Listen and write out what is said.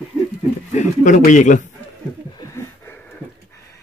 Có nút bị diệt luôn.